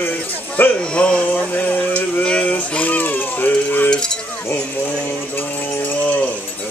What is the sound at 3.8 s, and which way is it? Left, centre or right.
Cowbell, centre.